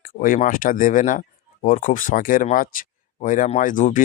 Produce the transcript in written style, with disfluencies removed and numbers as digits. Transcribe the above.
ওই মাছটা দেবে না, ওর খুব শখের মাছ। ওইরকম মাছ দু পিস।